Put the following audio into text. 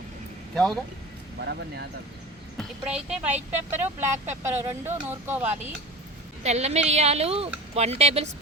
क्या होगा? बराबर नहीं आता। ఇప్పుడైతే white pepper, black pepper రెండు నూరుకోవాలి. తెల్ల మిరియాలు 1 టేబుల్.